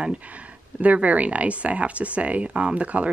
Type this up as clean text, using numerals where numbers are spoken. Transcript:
And they're very nice, I have to say. The colors.